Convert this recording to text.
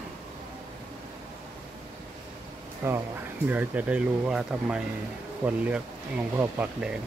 ก็เดี๋ยวจะได้รู้ว่าทำไมคนเรียกหลวงพ่อปากแดง